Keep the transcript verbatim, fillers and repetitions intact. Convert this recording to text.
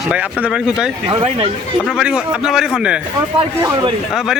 ভাই, আপনাদের বাড়ি কোথায়? আমার বাড়ি নাই। আপনার বাড়ি আপনার বাড়ি কোনে? আমার বাড়ি। বাড়ি।